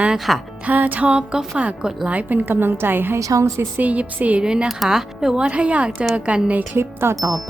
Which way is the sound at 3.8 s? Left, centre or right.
Right.